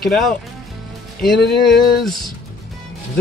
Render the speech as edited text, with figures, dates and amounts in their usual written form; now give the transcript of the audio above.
It out. And it is.